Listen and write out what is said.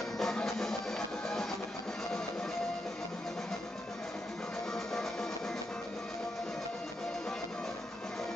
(no speech)